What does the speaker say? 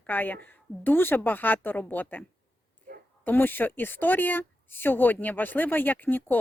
Чекає дуже багато роботи, тому що історія сьогодні важлива як ніколи.